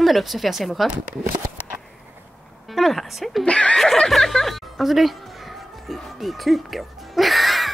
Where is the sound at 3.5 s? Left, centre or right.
Left.